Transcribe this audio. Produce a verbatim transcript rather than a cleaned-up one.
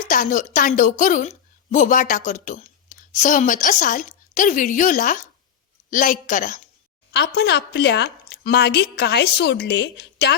तांडव करून बोभाटा करतो. सहमत असाल तर व्हिडिओला लाईक करा. आपण आपल्या मागे काय सोडले त्या.